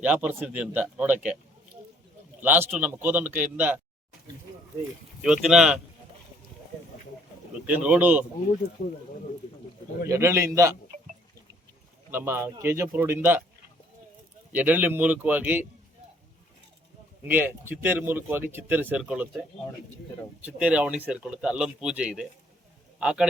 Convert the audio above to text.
ಯಾವ ಪರಿಸ್ಥಿತಿ ಅಂತ ನೋಡೋಕ್ಕೆ. ಲಾಸ್ಟು ನಮ್ಮ ಕೋದಂಡ ಕೈಯಿಂದ ಇವತ್ತಿನ ರೋಡು ಯಡಳ್ಳಿಯಿಂದ, ನಮ್ಮ KGF ರೋಡಿಂದ ಯಡಳ್ಳಿ ಮೂಲಕವಾಗಿ ಹಿಂಗೆ ಚಿತ್ತೇರಿ ಮೂಲಕವಾಗಿ ಚಿತ್ತೇರಿ ಸೇರ್ಕೊಳ್ಳುತ್ತೆ, ಚಿತ್ತೇರಿ ಅವಣಿಗೆ ಸೇರ್ಕೊಳ್ಳುತ್ತೆ. ಅಲ್ಲೊಂದು ಪೂಜೆ ಇದೆ ಆ ಕಡೆ.